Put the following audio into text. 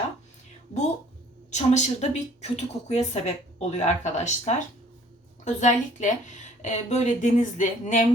Bu çamaşırda bir kötü kokuya sebep oluyor arkadaşlar. Özellikle böyle denizli, nemli.